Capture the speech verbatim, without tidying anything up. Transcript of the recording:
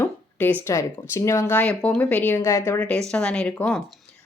டேஸ்ட்டாக இருக்கும். சின்ன வெங்காயம் எப்போவுமே பெரிய வெங்காயத்தை விட டேஸ்ட்டாக தானே இருக்கும்.